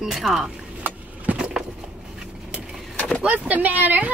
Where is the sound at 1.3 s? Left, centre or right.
Right.